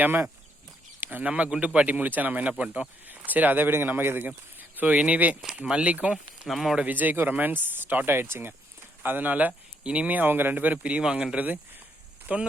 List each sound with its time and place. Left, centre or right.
0.0 s speech: right
1.2 s speech: right
4.8 s speech: right
6.5 s speech: centre
6.7 s speech: right
11.0 s speech: centre
11.3 s speech: right